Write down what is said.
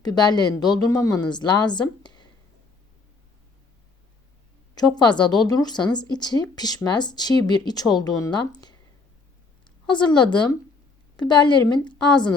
Biberlerini doldurmamanız lazım. Çok fazla doldurursanız içi pişmez. Çiğ bir iç olduğundan. Hazırladığım biberlerimin ağzını